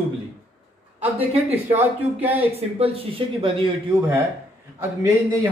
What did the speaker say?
ली। अब देखें discharge tube क्या है, एक सिंपल शीशे की बनी हुई ट्यूब है। अब मैंने।